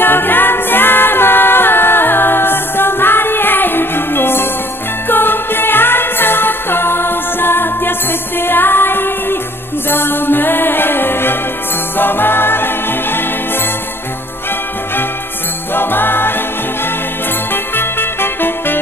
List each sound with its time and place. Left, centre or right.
0.0 s music: left
15.7 s music: left
17.5 s music: left